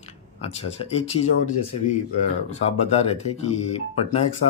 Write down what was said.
अच्छा, एक चीज़ और, जैसे भी साहब बता रहे थे कि पटनायक साहब।